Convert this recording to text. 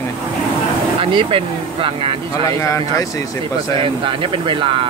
อันนี้เป็นพลังงานที่ใช้ พลังงานใช้ 40% แต่อันนี้เป็นเวลา